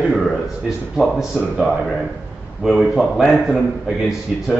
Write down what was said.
Heavy rare earths is to plot this sort of diagram where we plot lanthanum against ytterbium.